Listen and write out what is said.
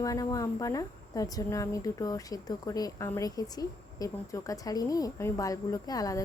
বানাবো আমপানা, তার জন্য আমি দুটো সেদ্ধ করে আম রেখেছি এবং চোকা ছাড়িয়ে নিয়ে আমি বালগুলোকে আলাদা।